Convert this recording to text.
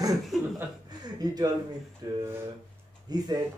He told me, he said.